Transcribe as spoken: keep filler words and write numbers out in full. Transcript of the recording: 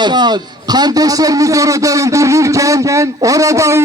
Kardeşlerimiz orada öldürülürken orada.